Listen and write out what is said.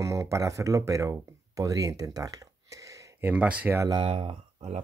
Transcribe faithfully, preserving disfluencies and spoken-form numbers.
Como para hacerlo, pero podría intentarlo. En base a la, a la